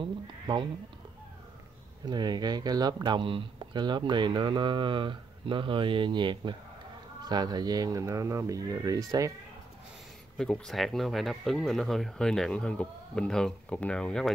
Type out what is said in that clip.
Bóng. Cái này cái lớp đồng, cái lớp này nó hơi nhạt nè, xài thời gian là nó bị rỉ sét. Cái cục sạc nó phải đáp ứng là nó hơi hơi nặng hơn cục bình thường, cục nào rất là.